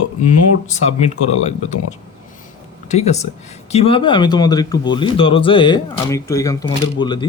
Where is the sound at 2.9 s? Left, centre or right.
Left.